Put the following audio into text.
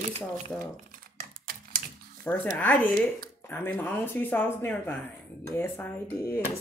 Sauce though. First time I did it, I made my own cheese sauce and everything. Yes, I did.